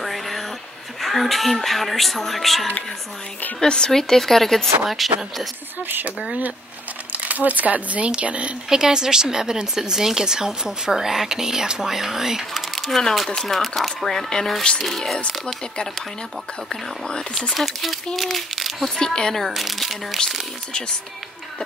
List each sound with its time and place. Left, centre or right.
0.0 s a sound: centre
1.0 s a woman's voice: centre
3.6 s a woman's voice: centre
7.1 s speech: right
8.6 s speech: centre
12.5 s speech: centre
13.3 s a woman's voice: centre
17.6 s a woman's voice: centre
18.9 s speech: centre
19.5 s a woman's voice: centre